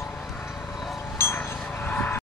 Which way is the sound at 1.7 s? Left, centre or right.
Left.